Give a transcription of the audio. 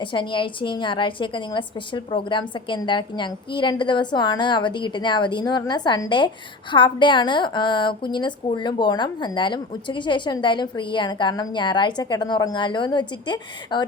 ശനിയാഴ്ചയും ഞായറാഴ്ചയൊക്കെ നിങ്ങളെ സ്പെഷ്യൽ പ്രോഗ്രാംസൊക്കെ എന്താക്കി? ഞങ്ങൾക്ക് ഈ 2 ദിവസമാണ് അവധി കിട്ടുന്നത്. അവധി എന്ന് പറഞ്ഞാൽ Sunday half day ആണ്. കുഞ്ഞിന് സ്കൂളിലും പോകണം. എന്തായാലും ഉച്ചയ്ക്ക് ശേഷം എന്തായാലും ഫ്രീ ആണ്. കാരണം ഞായറാഴ്ച കിടന്നുറങ്ങാമല്ലോ എന്ന് വെച്ചിട്ട്. ഒരു